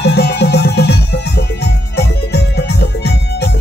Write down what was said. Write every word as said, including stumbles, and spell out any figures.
(no speech)